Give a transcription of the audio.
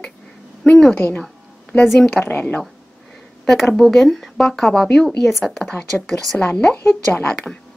ምኞቴ ነው። ለዚህም ጥሬያለሁ። በቅርቡ ግን በአካባቢው የጸጥታ ችግር ስላለ ሄጄ አላቅም።